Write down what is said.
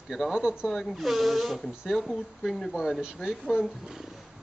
Gerader zeigen. Die Übung ist nach dem sehr gut bringen über eine Schrägwand.